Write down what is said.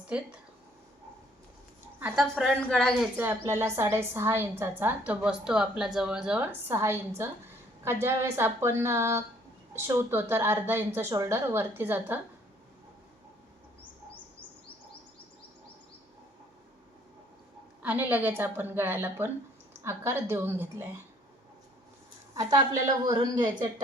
आता फ्रंट गळा घ्यायचा आहे आपल्याला 6.5 इंचाचा, तो बसतो आपला जवळजवळ 6 इंच. का ज्यावेळेस आपण शिवतो तर अर्धा इंच शोल्डर वरती जातं. आणि लगेच आपण गळ्याला पण आकार देऊन घेतला आहे. आता आपल्याला वरून घ्यायचं.